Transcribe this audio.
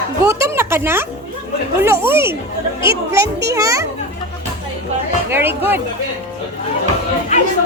Gutom na ka na? Ulo, uy. Eat plenty, ha? Very good.